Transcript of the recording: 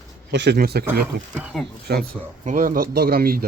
Posiedźmy sobie chwilę tu. Po co? No bo ja dogram i idę.